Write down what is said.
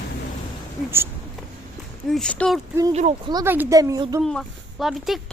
3-4 gündür okula da gidemiyordum. La bir tek.